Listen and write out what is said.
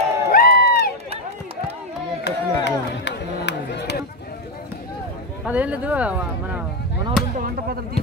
అదేం లేదు, మన వాళ్ళు ఉంటే వంట పాత్రలు.